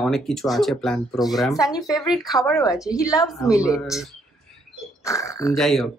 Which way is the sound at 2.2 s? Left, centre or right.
Centre.